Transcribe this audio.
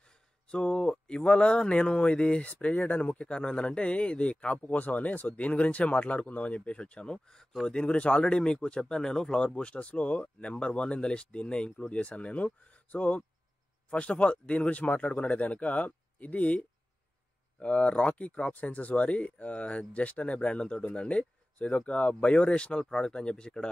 So ఇవాళ నేను ఇది స్ప్రే చేయడానికి ముఖ్య కారణం ఏంటంటే ఇది కాపు కోసం అని. సో దీని గురించే మాట్లాడుకుందాం అని చెప్పేసి వచ్చాను. సో దీని గురించి ఆల్రెడీ మీకు చెప్పాను నేను, flower బూస్టర్స్లో number 1 in the list దీన్నే ఇంక్లూడ్ చేశాను నేను. So first of all దీని గురించి మాట్లాడుకున్నట్టయితే కనుక ఇది Rocky crop sciences వారి జస్ట్ అనే బ్రాండ్ తోటి ఉందండి. సో ఇది ఒక బయోరేషనల్ ప్రోడక్ట్ అని చెప్పేసి ఇక్కడ